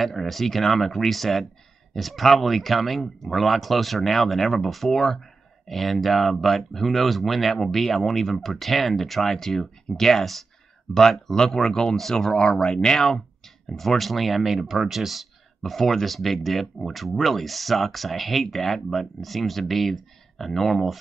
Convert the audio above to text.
Or this economic reset is probably coming. We're a lot closer now than ever before. And but who knows when that will be. I won't even pretend to try to guess. But look where gold and silver are right now. Unfortunately, I made a purchase before this big dip, which really sucks. I hate that, but it seems to be a normal